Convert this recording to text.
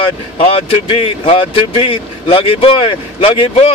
Hard to beat, hard to beat. Lucky boy, lucky boy.